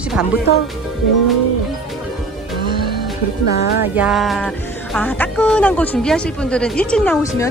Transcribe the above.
시 반부터? 오. 아, 그렇구나. 야, 아, 따끈한 거 준비하실 분들은 일찍 나오시면.